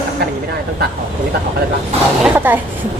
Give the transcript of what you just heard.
กันอย่างนี้ไม่ได้ต้องตัดออกตรงนี้ตัดออกเข้าใจปะ ไม่เข้าใจ